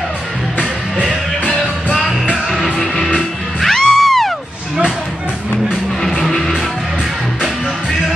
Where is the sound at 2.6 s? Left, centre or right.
Centre.